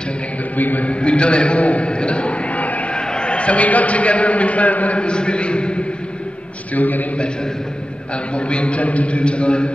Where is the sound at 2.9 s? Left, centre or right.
Left.